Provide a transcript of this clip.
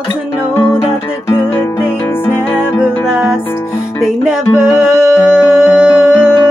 To know that the good things never last, they never.